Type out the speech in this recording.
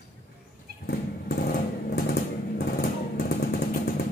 (no speech)